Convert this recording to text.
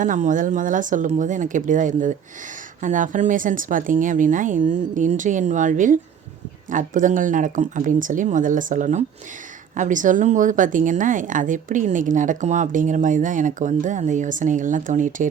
நான் முதல் முதலாக சொல்லும்போது எனக்கு இப்படி தான் இருந்தது. அந்த அஃபர்மேஷன்ஸ் பார்த்திங்க அப்படின்னா, இன்று என் வாழ்வில் அற்புதங்கள் நடக்கும் அப்படின்னு சொல்லி முதல்ல சொல்லணும். அப்படி சொல்லும்போது பார்த்திங்கன்னா, அது எப்படி இன்றைக்கி நடக்குமா அப்படிங்கிற மாதிரி தான் எனக்கு வந்து அந்த யோசனைகள்லாம் தோணிகிட்டே.